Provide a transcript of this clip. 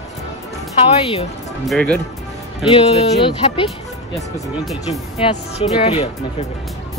How are you? I'm very good. You look happy? Yes, because I'm going to the gym. Yes. Churrería, my favorite.